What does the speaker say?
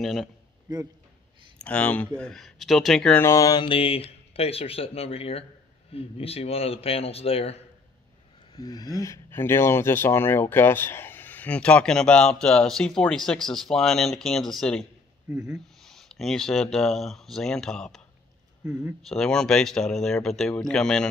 In it. Good. Okay. Still tinkering on the pacer sitting over here. You see one of the panels there. And dealing with this on-rail cuss. I'm talking about C-46s flying into Kansas City. And you said Zantop. So they weren't based out of there, but they would come in and